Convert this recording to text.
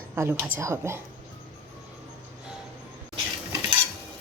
আলু ভাজা হবে।